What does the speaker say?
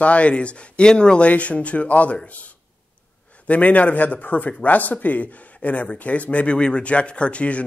Societies in relation to others. They may not have had the perfect recipe in every case. Maybe we reject Cartesian